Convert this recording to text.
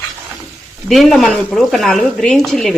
దీనిలో మనం ఇప్పుడు ఒక 4 గ్రీన్ చిల్లీ.